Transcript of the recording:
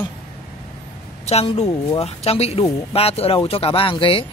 Trang bị đủ 3 tựa đầu cho cả ba hàng ghế.